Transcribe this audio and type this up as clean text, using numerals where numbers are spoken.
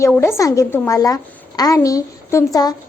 एवढं सांगेन तुम्हाला. आणि तुमचा.